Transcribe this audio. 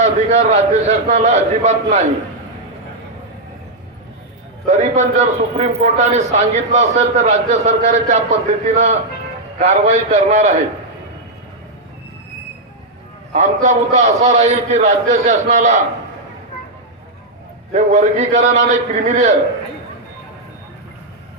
अधिकार राज्य शासनाला अजिबात नाही. तरी पण जर सुप्रीम कोर्टाने सांगितलं असेल तर राज्य सरकार त्या पद्धतीनं कारवाई करणार आहे. आमचा मुद्दा असा राहील की राज्य शासनाला हे वर्गीकरण आणि क्रिमिनल.